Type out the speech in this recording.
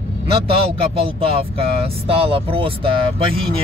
Наталка Полтавка стала просто богиней.